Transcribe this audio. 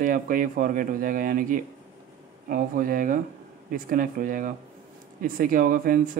आपका ये फॉरगेट हो जाएगा, यानी कि ऑफ हो जाएगा, डिस्कनेक्ट हो जाएगा। इससे क्या होगा फ्रेंड्स,